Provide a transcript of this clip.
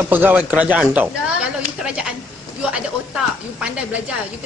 Pegawai kerajaan tau. Kalau you kerajaan, you ada otak, you pandai belajar, you.